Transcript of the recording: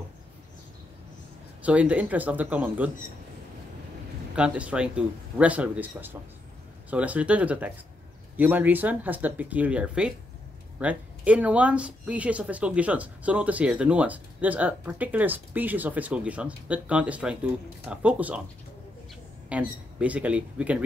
So in the interest of the common good, Kant is trying to wrestle with these questions. So let's return to the text. Human reason has the peculiar fate, right? In one species of its cognitions. So notice here the nuance. There's a particular species of its cognitions that Kant is trying to focus on. And basically, we can